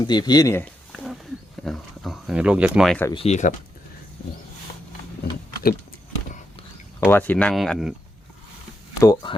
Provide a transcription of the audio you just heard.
ตีพี่นี่ เอาให้ลงจักหน่อยครับพี่ครับ อึ๊บ เพราะว่าสินั่งอัน โต๊ะ